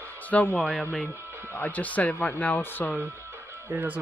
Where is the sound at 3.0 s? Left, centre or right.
Right.